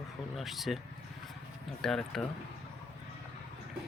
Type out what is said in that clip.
ফুল আসছে একটা আরেকটা।